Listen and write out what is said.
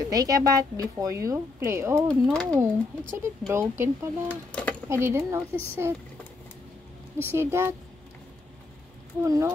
Take a bath before you play. Oh no, it's a bit broken pala. I didn't notice it. You see that? Oh no.